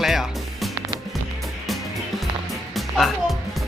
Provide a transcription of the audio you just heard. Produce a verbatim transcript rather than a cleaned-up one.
แร้เหรอ อ่ะ